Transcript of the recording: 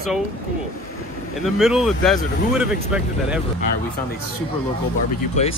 So cool. In the middle of the desert, who would have expected that ever? All right, we found a super local barbecue place.